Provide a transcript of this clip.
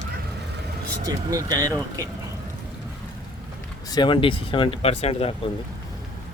Stepney tyre okay, 70% దాకా ఉంది.